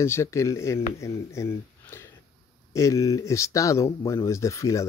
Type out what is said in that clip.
Que el estado, bueno, es de Filadelfia.